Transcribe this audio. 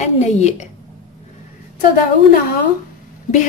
النيء. تضعونها.